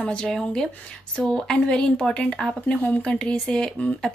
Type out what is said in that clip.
समझ रहे होंगे। So and very important, आप अपने होम कंट्री से।